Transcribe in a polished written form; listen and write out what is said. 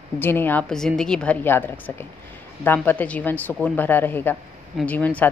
जिन्हें आप जिंदगी भर याद रख सकें। दाम्पत्य जीवन सुकून भरा रहेगा। जीवन साथी।